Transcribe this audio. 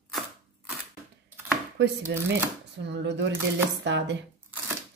Questi per me sono l'odore dell'estate.